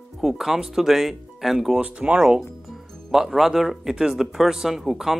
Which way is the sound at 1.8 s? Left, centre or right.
Right.